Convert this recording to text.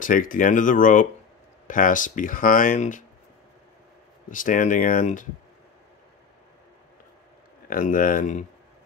Take the end of the rope, pass behind the standing end, and then